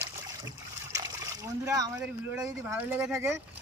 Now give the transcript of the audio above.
বন্ধুরা, আমাদের ভিডিওটা যদি ভালো লেগে থাকে।